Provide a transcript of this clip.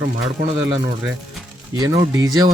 ಮಾಡ್ಕೊಳೋದೆಲ್ಲ ನೋಡ್ರಿ. ಏನೋ DJ.